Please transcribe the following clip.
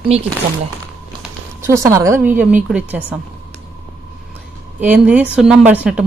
మీకు ఇచ్చాంలే, చూస్తున్నారు కదా వీడియో, మీకు కూడా ఇచ్చేస్తాం. ఏంది సున్నం పడిచినట్టు.